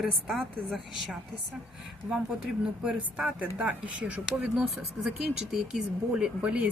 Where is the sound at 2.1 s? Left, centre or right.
Centre.